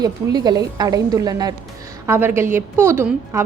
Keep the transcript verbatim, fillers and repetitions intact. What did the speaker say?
புள்ளிகளை அடைந்துள்ளனர். அவர்கள் எப்போதும்.